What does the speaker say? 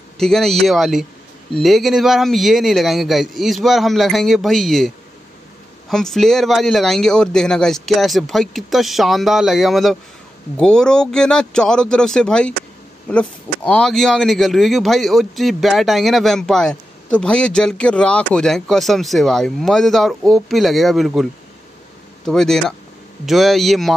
ठीक है ना, ये वाली। लेकिन इस बार हम ये नहीं लगाएंगे गाइस, इस बार हम लगाएंगे भाई ये, हम फ्लेयर वाली लगाएंगे। और देखना गाइस कैसे भाई कितना शानदार लगेगा, मतलब गोरों के ना चारों तरफ से भाई मतलब आग ही आग निकल रही है कि भाई वो चीज बैट आएंगे ना वैम्पायर, तो भाई ये जल के राख हो जाएंगे कसम से भाई, मज़ेदार ओपी लगेगा बिल्कुल। तो भाई देखना जो है ये।